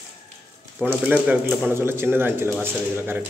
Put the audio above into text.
போன பில்லர் கணக்கில் பண்ண சொல்ல சின்னதாக இருந்துச்சுல வாசல், இதில் கரெக்டாக.